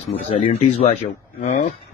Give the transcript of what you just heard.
مرسلین ټیز واچو.